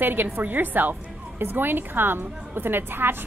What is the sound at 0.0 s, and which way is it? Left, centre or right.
A woman's voice, right.